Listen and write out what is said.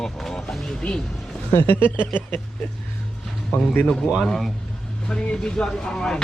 Panibig. Pang dinuguan.